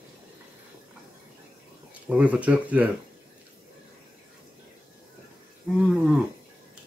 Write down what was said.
With a turkey.